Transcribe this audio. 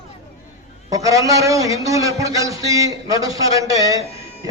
ఒకరన్నారు హిందువులు ఎప్పుడు కలిసి నడుస్తారంటే.